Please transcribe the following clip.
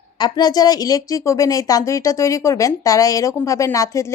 আপনারা যারা ইলেকট্রিক ওভেনে এই তান্দুরিটা তৈরি করবেন তারা এরকমভাবে না থেতলে।